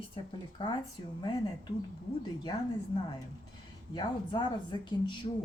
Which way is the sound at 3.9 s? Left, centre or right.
Left.